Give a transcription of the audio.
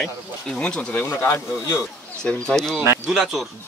ए हुन्छ हुन्छ दाइ, उनीहरूको यो 75 यो दुलाचोर।